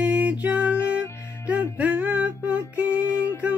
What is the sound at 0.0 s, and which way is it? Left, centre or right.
Music, centre.